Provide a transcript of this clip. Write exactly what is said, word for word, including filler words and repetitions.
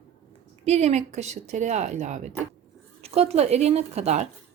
Bir yemek kaşığı tereyağı ilave edip çikolatalar eriyene kadar.